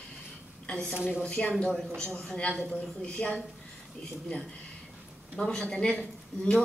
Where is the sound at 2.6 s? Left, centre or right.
Left.